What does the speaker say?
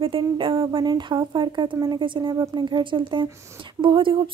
Within 1.5 hour का। तो मैंने कहा चलें अब अपने घर चलते हैं। बहुत ही खूबसूरत।